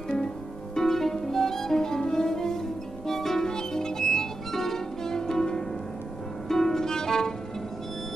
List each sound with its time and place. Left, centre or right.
0.7 s music: centre